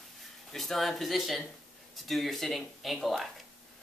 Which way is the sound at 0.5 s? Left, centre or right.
Centre.